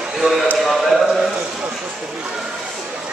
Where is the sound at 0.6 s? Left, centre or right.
Centre.